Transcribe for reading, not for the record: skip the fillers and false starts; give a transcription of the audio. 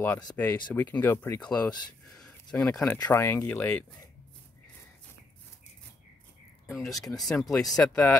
A lot of space, so we can go pretty close. So I'm going to kind of triangulate. I'm just going to simply set that.